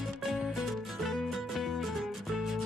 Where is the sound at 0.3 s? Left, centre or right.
Centre.